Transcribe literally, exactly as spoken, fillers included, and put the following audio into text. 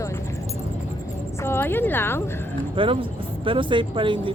So, ayun lang. Pero pero safe pa rin.